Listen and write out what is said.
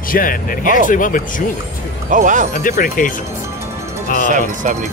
Jen, and he actually went with Julie, too. Oh, wow. On different occasions. 775.